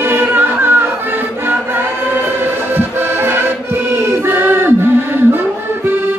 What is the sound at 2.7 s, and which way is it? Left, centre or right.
Music, right.